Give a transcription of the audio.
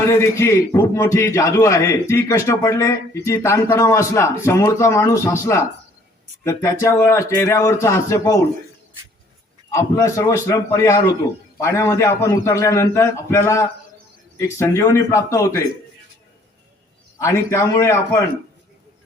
मध्ये देखील खूप मोठी जादू आहे. किती कष्ट पडले, किती ताणतणाव असला, समोरचा माणूस हसला तर त्याच्यावर चेहऱ्यावरचं हास्य पाहून आपला सर्व श्रम परिहार होतो. पाण्यामध्ये आपण उतरल्यानंतर आपल्याला एक संजीवनी प्राप्त होते आणि त्यामुळे आपण.